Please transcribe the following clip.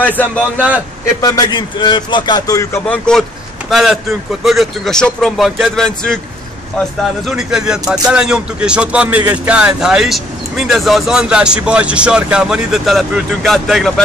Raiffeisen Banknál, éppen megint plakátoljuk a bankot, mellettünk, ott mögöttünk a Sopronban kedvencünk, aztán az Unicreditet már telenyomtuk, és ott van még egy K&H is. Mindez az Andrássy Bajcsy sarkán van, ide települtünk át tegnap.